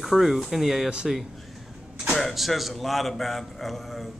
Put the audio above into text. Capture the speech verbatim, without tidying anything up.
Crew in the A S C? Well, it says a lot about uh,